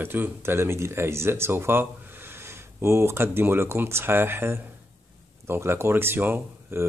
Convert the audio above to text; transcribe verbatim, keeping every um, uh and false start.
تلاميذي الأعزاء، سوف أقدم لكم تصحيح، donc la correction.